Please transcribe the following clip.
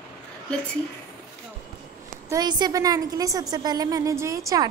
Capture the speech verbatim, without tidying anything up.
Let's see. तो इसे बनाने के लिए सबसे पहले मैंने जो ये चार्ट।